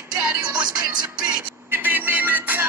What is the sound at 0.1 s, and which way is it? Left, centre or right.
Music, right.